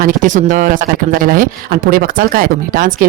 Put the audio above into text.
आणि किती सुंदर असा कार्यक्रम झालेला आहे. आणि पुढे बघचाल काय तुम्ही डान्स केला.